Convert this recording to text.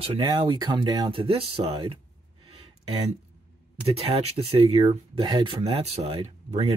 So now we come down to this side and detach the figure, the head from that side, bring it